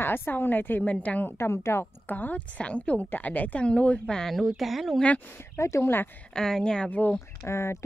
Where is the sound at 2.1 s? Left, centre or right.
Left.